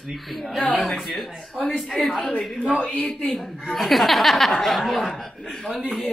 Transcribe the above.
Sleeping, huh? Yeah. Even the kids? Only sleep. No eating. Only here.